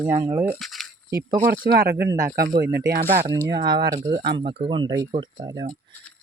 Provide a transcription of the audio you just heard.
ഞങ്ങൾ ഇപ്പോൾ കുറച്ച് വിറക് ഉണ്ടാക്കാൻ പോയി. എന്നിട്ട് ഞാൻ പറഞ്ഞു ആ വിറക് അമ്മക്ക് കൊണ്ടുപോയി കൊടുത്താലോ.